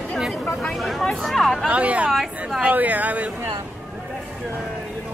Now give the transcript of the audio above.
But I need my shot. Oh yeah. Otherwise, like, Oh yeah, I will. Yeah.